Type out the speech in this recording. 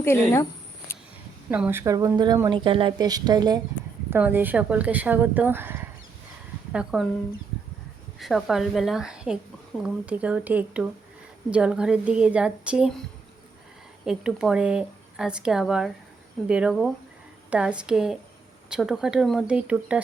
পেলি না। নমস্কার বন্ধুরা, মনিকা লাইফ স্টাইলে তোমাদের সকলকে স্বাগত। এখন সকালবেলা ঘুম থেকে উঠে একটু জলঘরের দিকে যাচ্ছি। একটু পরে আজকে আবার বেরোবো। তা আজকে ছোটোখাটোর মধ্যেই ট্যুরটা।